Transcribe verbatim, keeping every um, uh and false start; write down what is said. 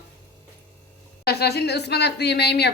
Arkadaşlar şimdi ıspanaklı yemeğimi yapıyorum.